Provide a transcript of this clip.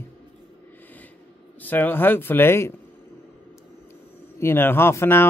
So hopefully, you know, half an hour.